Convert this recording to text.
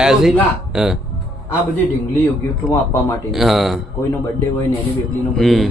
છે. હા. આ બધી ઢીંગલીઓ ગિફ્ટમાં આપવા માટે. કોઈનો બર્થડે હોય ને એની બેબલીનો બર્થડે.